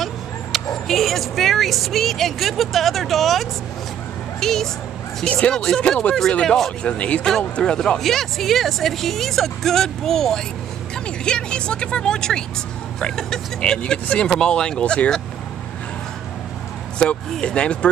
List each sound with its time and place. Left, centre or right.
0.0 s speech: centre
5.2 s speech: left
5.5 s speech: centre
6.8 s speech: left
8.0 s a woman's voice: centre
13.6 s speech: centre
17.0 s speech: centre